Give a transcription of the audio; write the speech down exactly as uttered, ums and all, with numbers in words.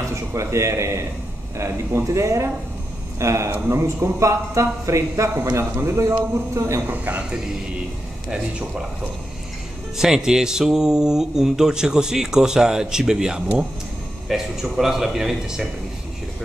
Cioccolatiere eh, di Pontedera, eh, una mousse compatta, fredda, accompagnata con dello yogurt e un croccante di, eh, di cioccolato. Senti, e su un dolce così cosa ci beviamo? Beh, sul cioccolato l'abbinamento è sempre difficile.